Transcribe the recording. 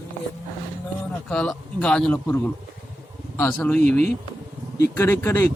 ఎన్నో రకాల గాజుల పురుగులు. అసలు ఇవి ఇక్కడిక్కడే.